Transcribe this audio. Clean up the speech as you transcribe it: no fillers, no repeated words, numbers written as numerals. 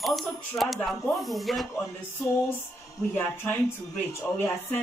Also trust that God will work on the souls we are trying to reach or we are sending.